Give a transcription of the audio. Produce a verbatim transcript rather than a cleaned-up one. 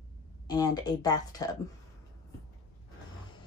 and a bathtub.